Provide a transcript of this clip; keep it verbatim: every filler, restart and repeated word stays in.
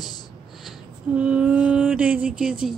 Ooh, Daisy Kissy.